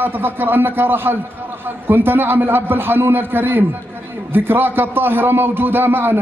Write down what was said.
أتذكر أنك رحلت، كنت نعم الأب الحنون الكريم، ذكراك الطاهرة موجودة معنا.